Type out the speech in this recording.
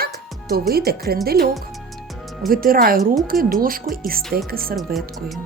То вийде крендельок. Витираю руки, дошку і стеки серветкою.